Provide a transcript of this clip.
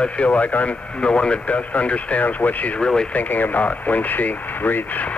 I feel like I'm the one that best understands what she's really thinking about when she reads.